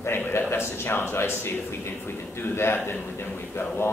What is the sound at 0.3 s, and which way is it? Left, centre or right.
A man's voice, left.